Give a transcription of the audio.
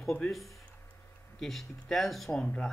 Otobüs geçtikten sonra.